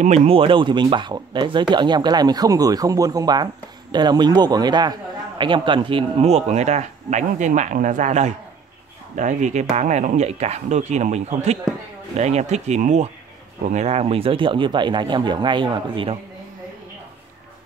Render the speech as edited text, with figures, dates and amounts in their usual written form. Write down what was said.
Mình mua ở đâu thì mình bảo đấy, giới thiệu anh em cái này mình không gửi, không buôn, không bán. Đây là mình mua của người ta, anh em cần thì mua của người ta, đánh trên mạng là ra đầy. Đấy, vì cái báng này nó cũng nhạy cảm, đôi khi là mình không thích. Đấy, anh em thích thì mua của người ta, mình giới thiệu như vậy là anh em hiểu ngay mà, có gì đâu.